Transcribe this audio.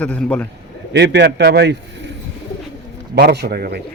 চাইতেছেন বলেন? এই পেয়ারটা ভাই 1200 টাকা ভাই।